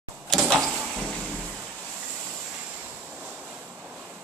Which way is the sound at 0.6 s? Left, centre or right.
Centre.